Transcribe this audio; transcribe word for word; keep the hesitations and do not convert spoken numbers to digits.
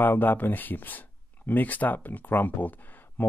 Piled up in heaps, mixed up and crumpled.